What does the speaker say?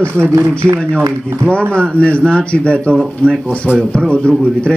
Redosled uručivanja ovih diploma ne znači da je to neko osvojio prvo, drugo ili treće.